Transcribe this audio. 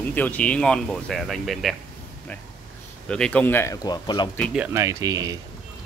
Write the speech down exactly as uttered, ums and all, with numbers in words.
Đúng tiêu chí ngon, bổ rẻ, lành bền đẹp. Đây. Với cái công nghệ của con lọc tích điện này thì.